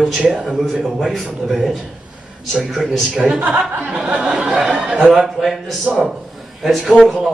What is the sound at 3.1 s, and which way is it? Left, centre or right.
Speech, centre.